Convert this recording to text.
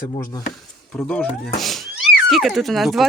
Це можна продовження. Скільки тут у нас?